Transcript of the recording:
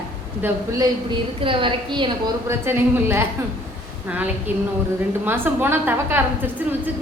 இந்த பிள்ளை இப்படி இருக்கிற வரைக்கும் எனக்கு ஒரு பிரச்சனையும் இல்லை. நாளைக்கு இன்னும் ஒரு 2 மாதம் போனால் தவக்க ஆரம்பிச்சிருச்சுன்னு வச்சுக்கோங்க.